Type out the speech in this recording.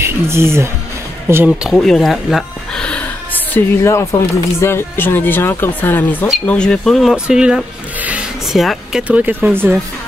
Ils disent, j'aime trop. Il y en a là. Celui-là en forme de visage, j'en ai déjà un comme ça à la maison. Donc je vais prendre moi celui-là. C'est à 4,99 €.